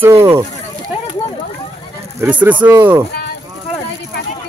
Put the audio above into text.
ରିସୁ ରିସୁ।